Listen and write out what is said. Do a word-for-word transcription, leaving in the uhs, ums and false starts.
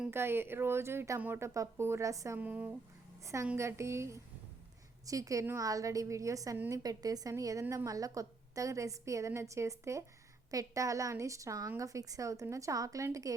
ఇంకా రోజు ఈ టమోటా పప్పు, రసము, సంగటి, chicken already videos అన్నీ పెట్టేశాను. ఏదన్నా మళ్ళీ కొత్తగా రెసిపీ ఏదన్నా చేస్తే పెట్టాలా అని స్ట్రాంగ్గా ఫిక్స్ అవుతున్నా. Chocolate cake.